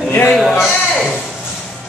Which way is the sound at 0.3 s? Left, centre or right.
Centre.